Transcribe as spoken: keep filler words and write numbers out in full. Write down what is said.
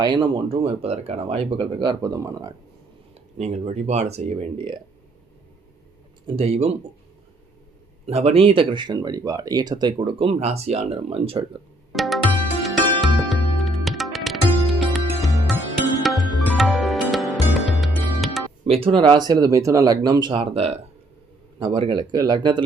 பயணம் ஒன்றும் இருப்பதற்கான வாய்ப்புகள் இருக்கு. அற்புதமான நாள். நீங்கள் வழிபாடு செய்ய வேண்டிய தெய்வம் நவநீத கிருஷ்ணன் வழிபாடு ஏற்றத்தை கொடுக்கும். ராசியா நிறம் மஞ்சள். மிதுன ராசி அல்லது மிதுன லக்னம் சார்ந்த நபர்களுக்கு லக்னத்தில்.